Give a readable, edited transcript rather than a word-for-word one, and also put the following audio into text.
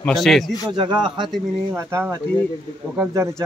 مسجد۔ دی تو جگہ ختم اِنی، ن٘تانگ ن٘تی لوکل زانے۔